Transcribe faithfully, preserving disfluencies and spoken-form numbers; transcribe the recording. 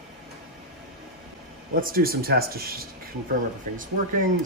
Let's do some tests to confirm everything's working.